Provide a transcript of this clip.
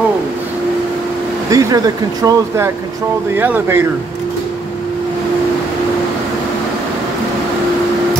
These are the controls that control the elevator.